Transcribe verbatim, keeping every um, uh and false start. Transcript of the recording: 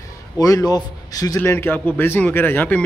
Oil of Switzerland के आपको Beijing वगैरह यहाँ पे।